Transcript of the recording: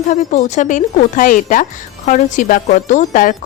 ভাবে পৌঁছাবেন, কোথায় এটা, খরচই বা কত, তার।